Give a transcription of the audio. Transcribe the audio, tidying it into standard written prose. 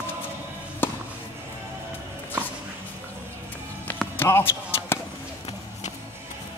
No.